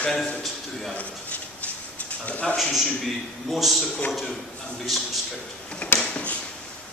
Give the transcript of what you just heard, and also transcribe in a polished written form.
Benefit to the adult, and the action should be most supportive and least restrictive.